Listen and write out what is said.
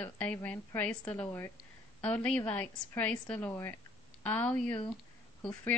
Of Aaron, praise the Lord. O Levites, praise the Lord. All you who fear